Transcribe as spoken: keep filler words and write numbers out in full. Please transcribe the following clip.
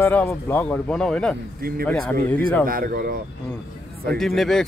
अब भ्लगहरू बनाऊ होइन, अनि हामी हेरिरहन्छौँ। अनि टिम नेपेक्स।